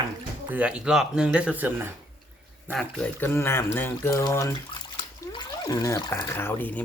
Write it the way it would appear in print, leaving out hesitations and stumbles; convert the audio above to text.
เกลืออีกรอบนึงได้เสริมๆนะ น่าเกลือก็น้ำหนึ่งเกิน เนื้อปลาขาวดีนี่